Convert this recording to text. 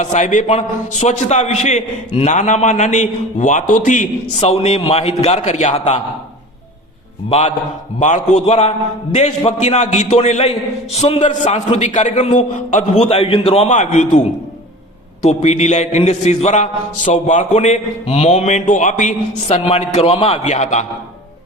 સાહેબે પણ સ્વચ્છતા વિશે નાનામાં નાની વાતોથી સૌને માહિતગાર કર્યા હતા. બાદ બાળકો દ્વારા દેશભક્તિના ગીતોને લઈ સુંદર સાંસ્કૃતિક કાર્યક્રમનું અદ્ભુત આયોજન કરવામાં આવ્યું હતું. તો પીડીલાઇટ ઇન્ડસ્ટ્રીઝ દ્વારા સૌ બાળકોને મોમેન્ટો આપી સન્માનિત કરવામાં આવ્યા હતા.